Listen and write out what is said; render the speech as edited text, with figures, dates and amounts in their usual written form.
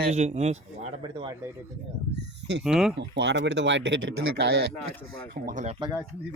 వాడ పెడితే వాటి డేటట్టుంది, వాడ పెడితే వాటి డేటట్టుంది కాయ. అసలు ఎట్లా కాసింది?